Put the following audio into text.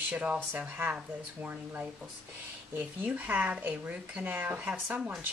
Should also have those warning labels. If you have a root canal, have someone